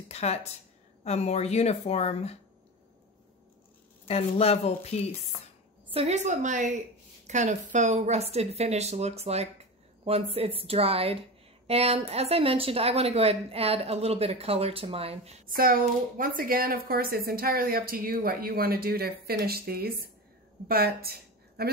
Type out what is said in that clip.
Cut a more uniform and level piece. So here's what my kind of faux rusted finish looks like once it's dried. And as I mentioned, I want to go ahead and add a little bit of color to mine. So once again, of course, it's entirely up to you what you want to do to finish these, but I'm